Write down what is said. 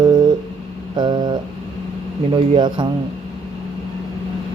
menu វាខាង។